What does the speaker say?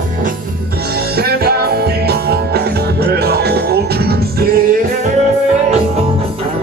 Stand by me. Well, won't you stay?